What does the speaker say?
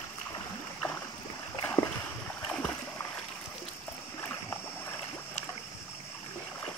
(no speech)